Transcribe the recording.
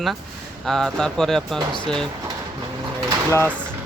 না। তারপরে আপনার হচ্ছে গ্লাস।